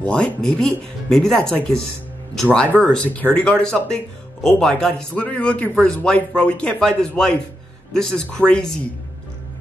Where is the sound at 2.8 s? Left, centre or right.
Centre.